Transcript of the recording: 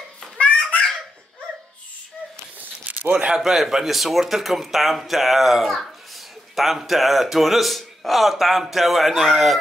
Bon الحبايب، راني صورت لكم الطعام تاع تونس، الطعام تاعنا.